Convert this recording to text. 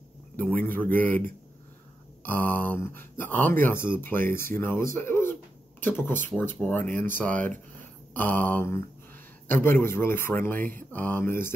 The wings were good. The ambiance of the place, you know, it was a typical sports bar on the inside. Everybody was really friendly. It was